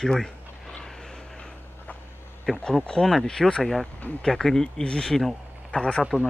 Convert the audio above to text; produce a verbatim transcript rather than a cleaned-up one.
広い。でもこの構内の広さや逆に維持費の高さとな。